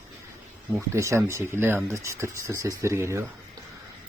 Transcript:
Muhteşem bir şekilde yandı. Çıtır çıtır sesleri geliyor.